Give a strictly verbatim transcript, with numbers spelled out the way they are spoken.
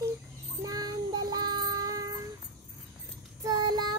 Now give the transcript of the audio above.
नांदला. चला.